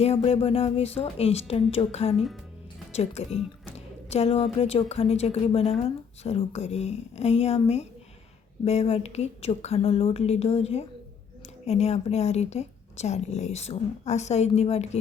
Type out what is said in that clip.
આપણે બનાવીશું ઇન્સ્ટન્ટ ચોખાની ચકરી. ચાલો આપણે ચોખાની ચકરી બનાવવાનું શરૂ કરીએ. અહીંયા મેં 2 વાટકી ચોખાનો લોટ લીધો છે, એને આપણે આ રીતે ચાળી લઈશું. આ સાઈઝની વાટકી.